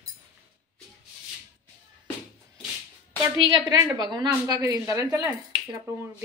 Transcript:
तो ठीक है फ्रेंड, भगोना हम का करें, अंदर चले फिर आप लोगों।